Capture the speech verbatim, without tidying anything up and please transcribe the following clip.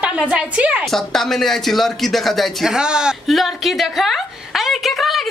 में जाइ छियै? सत्ता में नहीं जाइ छी, लड़की देखा जाइ छी। हां लड़की देखा? अरे केकरा लागी?